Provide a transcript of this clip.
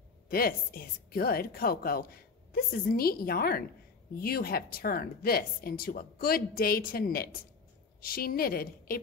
This is good cocoa. This is neat yarn. You have turned this into a good day to knit. She knitted a